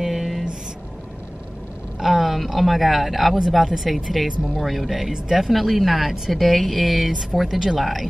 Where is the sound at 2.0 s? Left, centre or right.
Centre.